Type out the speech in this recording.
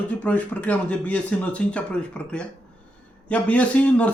प्रवेश प्रक्रिया म्हणजे BSc नर्सिंगच्या प्रवेश प्रक्रिया. या BSc.